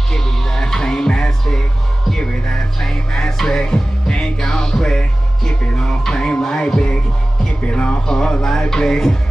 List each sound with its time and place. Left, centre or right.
0.1 s music: centre
5.5 s music: left
5.9 s music: centre
7.6 s speech: left